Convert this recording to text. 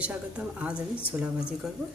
স্বাগতম। আজ আমি ছোলা ভাজি করব।